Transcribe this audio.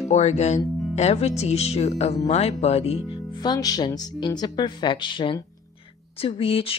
Organ, every tissue of my body functions into perfection, to which